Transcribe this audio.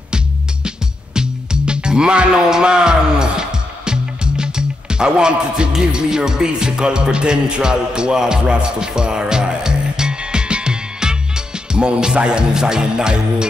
Man, oh man, I want you to give me your basic potential towards Rastafari. Mount Zion is I and I.